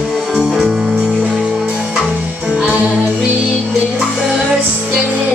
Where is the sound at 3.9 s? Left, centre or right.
Centre.